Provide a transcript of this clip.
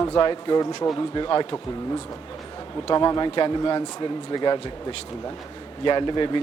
Ait görmüş olduğunuz bir ITOK ürünümüz var. Bu tamamen kendi mühendislerimizle gerçekleştirilen yerli ve milli.